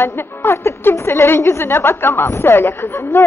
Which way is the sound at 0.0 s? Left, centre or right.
Left.